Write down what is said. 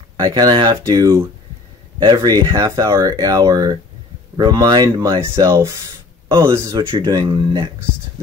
I kind of have to, every half hour, hour, remind myself, oh, this is what you're doing next.